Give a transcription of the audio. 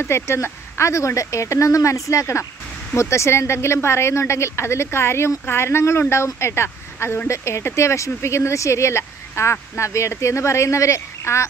തെറ്റെന്ന്. അതുകൊണ്ട് ഏട്ടനൊന്ന് മനസ്സിലാക്കണം. മുത്തശ്ശൻ എന്തെങ്കിലും പറയുന്നുണ്ടെങ്കിൽ അതിൽ കാരണങ്ങളുണ്ടാവും ഏട്ടാ. അതുകൊണ്ട് ഏട്ടത്തെ വിഷമിപ്പിക്കുന്നത് ശരിയല്ല. ആ നവ്യേടത്തിയെന്ന് പറയുന്നവർ ആ